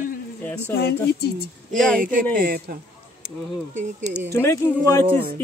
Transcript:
Yeah, so can eat it. Yeah, you can eat pepper. To making white is.